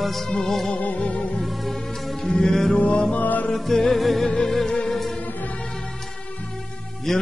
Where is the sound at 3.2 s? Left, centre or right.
Left.